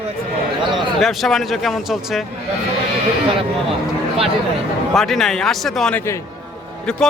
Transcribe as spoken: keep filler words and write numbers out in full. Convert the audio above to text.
ব্যবসা বাণিজ্য কেমন চলছে? পার্টি নাই, আসছে তো অনেকেই। একটু।